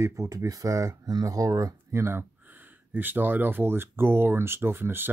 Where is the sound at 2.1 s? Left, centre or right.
Right.